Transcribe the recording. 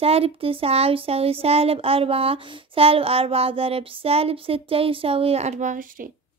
سالب 9 يساوي سالب 4، سالب 4 ضرب سالب 6 يساوي 24.